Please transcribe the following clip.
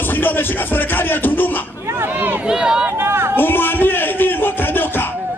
Ndio ameshika serikali ya Tunduma. Mumwambie hivi Mwakanyoka.